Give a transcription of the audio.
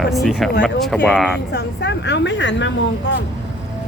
สีหมัชวาน สองสามเอาไม่หันมามองกล้อง